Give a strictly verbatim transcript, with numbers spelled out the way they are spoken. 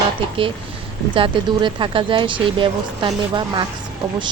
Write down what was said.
থেকে যাতে দূরে থাকা যায় সেই ব্যবস্থা নেওয়া, মাস্ক অবশ্যই।